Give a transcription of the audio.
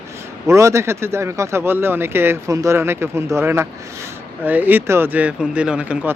ওরাও দেখাচ্ছে যে আমি কথা বললে অনেকে ফোন ধরে, অনেকে ফোন ধরে না। এই তো যে ফোন দিলে অনেকক্ষণ কথা।